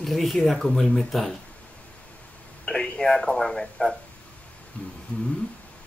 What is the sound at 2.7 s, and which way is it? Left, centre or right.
Speech, centre.